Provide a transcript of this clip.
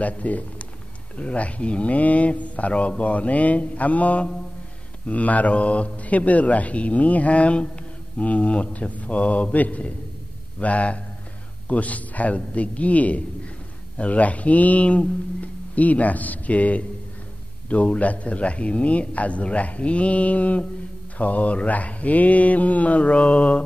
رحیمه فراوانه، اما مراتب رحیمی هم متفاوته و گستردگی رحیم این است که دولت رحیمی از رحیم تا رحم را.